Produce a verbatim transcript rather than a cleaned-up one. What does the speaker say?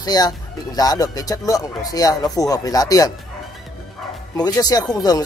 Xe, định giá được cái chất lượng của xe nó phù hợp với giá tiền. Một cái chiếc xe khung giường.